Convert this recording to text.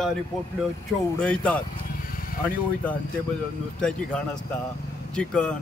आनी पोटल्यो उडयतात आनी वयता. आनी ते नुस्त्याची घाण आसता, चिकन.